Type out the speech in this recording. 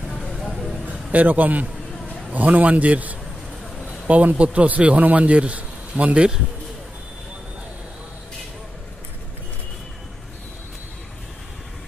এরকম হনুমানজির, পবনপুত্র শ্রী হনুমানজির মন্দির।